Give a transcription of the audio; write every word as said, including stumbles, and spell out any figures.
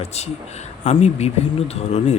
পাচ্ছি। আমি বিভিন্ন ধরনের।